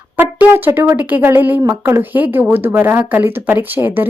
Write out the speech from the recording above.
ಪಠ್ಯ ಚಟುವಟಿಕೆಗಳಲ್ಲಿ ಮಕ್ಕಳು ಹೇಗೆ ಓದು ಬರಹ ಕಲಿತು ಪರೀಕ್ಷೆ.